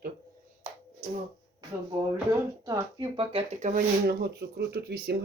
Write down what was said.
О, добавлю. Так, пів пакетика ванільного цукру, тут 8.